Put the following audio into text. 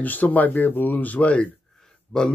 You still might be able to lose weight, but